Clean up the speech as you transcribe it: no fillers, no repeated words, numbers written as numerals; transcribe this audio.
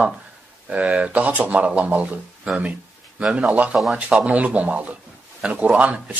daha çox maraqlanmalıdır mömin. Mömin Allah Taala'nın kitabını unutmamalıdır. Yəni Quran heç